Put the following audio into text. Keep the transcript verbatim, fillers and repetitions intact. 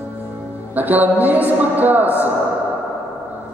Naquela mesma casa.